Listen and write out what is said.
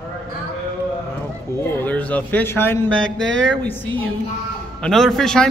Oh, cool. There's a fish hiding back there. We see you. Another fish hiding.